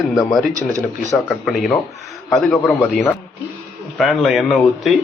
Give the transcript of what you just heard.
இந்த மாதிரி சின்ன சின்ன பீஸாக கட் பண்ணிக்கணும். அதுக்கப்புறம் பார்த்தீங்கன்னா பேனில் எண்ணெய் ஊற்றி.